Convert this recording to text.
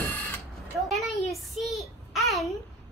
Then you C N.